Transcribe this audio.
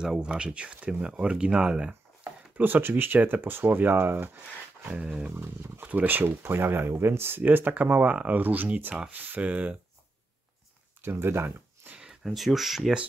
Zauważyć w tym oryginale. Plus oczywiście te posłowia, które się pojawiają, więc jest taka mała różnica w tym wydaniu. Więc już jest.